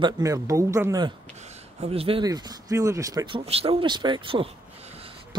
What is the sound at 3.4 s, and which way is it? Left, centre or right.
Speech, right.